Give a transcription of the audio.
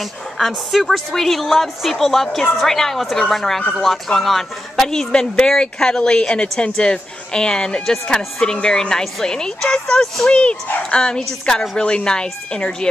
Super sweet. He loves people, love kisses. Right now he wants to go run around because a lot's going on. But he's been very cuddly and attentive and just kind of sitting very nicely. And he's just so sweet. He's just got a really nice energy.